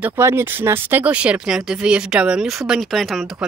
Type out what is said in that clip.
Dokładnie 13 sierpnia, gdy wyjeżdżałem, już chyba nie pamiętam dokładnie.